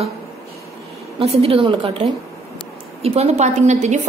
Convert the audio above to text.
நான் செஞ்சுட்டு வந்து உங்களுக்கு காட்டுறேன். இப்போ வந்து பார்த்தீங்கன்னா தெரியும்.